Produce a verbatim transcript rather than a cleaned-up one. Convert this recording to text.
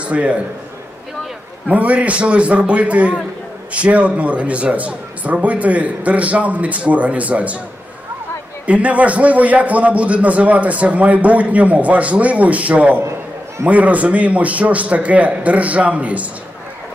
Стоять. Ми вирішили зробити ще одну організацію, зробити державницьку організацію. І не важливо, як вона буде називатися в майбутньому, важливо, що ми розуміємо, що ж таке державність.